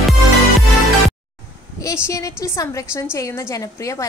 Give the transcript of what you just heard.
ഏഷ്യാനെറ്റിൽ സംപ്രേഷണം ചെയ്യുന്ന ജനപ്രിയ.